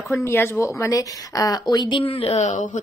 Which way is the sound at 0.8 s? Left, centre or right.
Left.